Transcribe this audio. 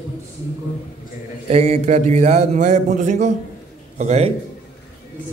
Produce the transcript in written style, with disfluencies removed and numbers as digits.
En creatividad 9.5. Ok.